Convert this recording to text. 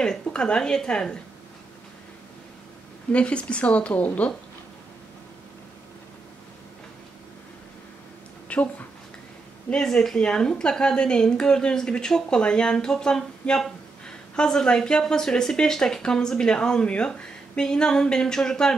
Evet, bu kadar yeterli. Nefis bir salata oldu. Çok lezzetli yani, mutlaka deneyin. Gördüğünüz gibi çok kolay. Yani toplam hazırlayıp yapma süresi 5 dakikamızı bile almıyor. Ve inanın benim çocuklar